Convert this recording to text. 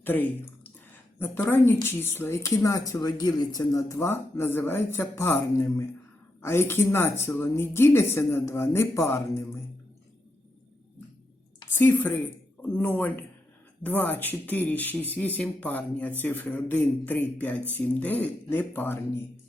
3. Натуральні числа, які націло діляться на 2, називаються парними, а які націло не діляться на 2, непарними. Цифри 0, 2, 4, 6, 8 парні, а цифри 1, 3, 5, 7, 9 непарні.